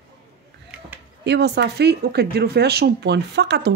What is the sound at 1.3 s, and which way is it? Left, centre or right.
Speech, right.